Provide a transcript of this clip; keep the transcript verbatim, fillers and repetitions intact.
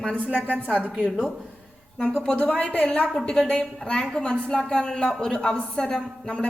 മനസ്സിലാക്കാൻ സാധിക്കുകയുള്ളൂ. നമുക്ക് പൊതുവായിട്ട് എല്ലാ കുട്ടികളുടെയും റാങ്ക് മനസ്സിലാക്കാനുള്ള ഒരു അവസരം നമ്മുടെ.